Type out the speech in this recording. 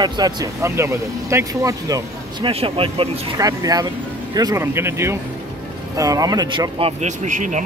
That's it. I'm done with it. Thanks for watching, though. Smash that like button. Subscribe if you haven't. Here's what I'm going to do. I'm going to jump off this machine. I'm